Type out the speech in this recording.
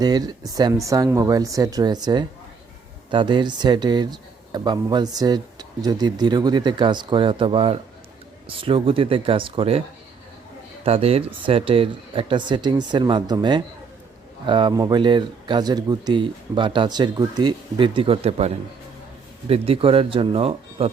যাদের Samsung mobile set রয়েছে, তাদের সেটের বা মোবাইল সেট যদি ধীরগতিতে কাজ করে অথবা স্লো গতিতে কাজ করে, তাদের সেটের একটা সেটিংসের মাধ্যমে মোবাইলের কাজের গতি বা টাচের গতি বৃদ্ধি করতে পারেন। বৃদ্ধি করার জন্য।